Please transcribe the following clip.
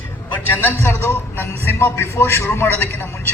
But Chandan ಸರ್ದು ನನ್ನ cinema before ಶುರು ಮಾಡೋದಕ್ಕಿಂತ ಮುಂಚೆ.